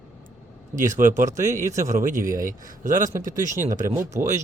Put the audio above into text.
DisplayPорти і цифровий DVI. Зараз ми підключені напряму по.